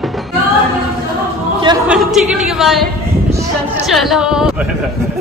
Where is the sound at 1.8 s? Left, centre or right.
Centre.